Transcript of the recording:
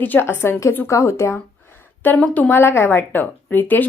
तिच्या असंख्य चुका होत्या. तर मग तुम्हाला काय वाटतं, रितेश?